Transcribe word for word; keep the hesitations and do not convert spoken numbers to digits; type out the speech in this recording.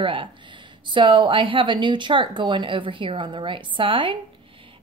So I have a new chart going over here on the right side.